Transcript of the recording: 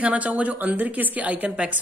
दिखाना चाहूंगा जो अंदर के इसके आइकन पैक्स।